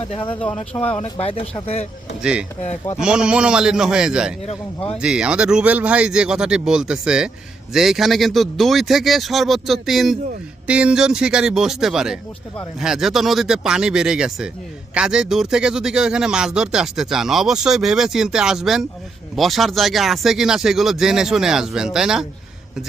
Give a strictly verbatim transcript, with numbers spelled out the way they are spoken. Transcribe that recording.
দেখা যায় যে অনেক সময় অনেক ভাইদের সাথে জি, আহ, কথা মন মনোমালিন্য হয়ে যায়, এরকম হয়। জি, আমাদের রুবেল ভাই যে কথাটি বলতেছে যে এইখানে কিন্তু দুই থেকে সর্বোচ্চ তিন তিনজন শিকারী বসতে পারে। বসতে পারে। হ্যাঁ, যেহেতু নদীতে পানি বেড়ে গেছে, কাজেই দূর থেকে যদি কেউ এখানে মাছ ধরতে আসতে চান অবশ্যই ভেবে চিনতে আসবেন, বসার জায়গা আছে কিনা সেগুলো জেনে শুনে আসবেন, তাই না?